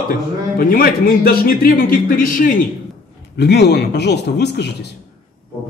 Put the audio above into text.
Понимаете, мы даже не требуем каких-то решений. Людмила Ивановна, пожалуйста, выскажитесь.